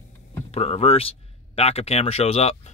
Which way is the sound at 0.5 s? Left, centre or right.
Left.